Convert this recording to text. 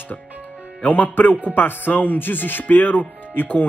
É uma preocupação, um desespero e com